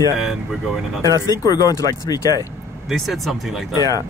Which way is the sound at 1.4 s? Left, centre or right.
Left.